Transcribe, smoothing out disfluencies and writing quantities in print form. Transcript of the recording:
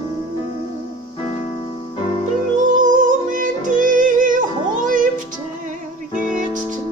Blumen die Häupter jetzt.